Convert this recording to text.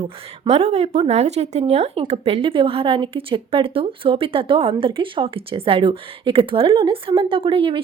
మరోవైపు నాగచైతన్య ఇంకా పెళ్లి వ్యవహారానికి చెక్ పెడుతూ శోభితతో అందరికీ షాక్ ఇచ్చేశాడు. ఇక త్వరలోనే సమంత కూడా ఈ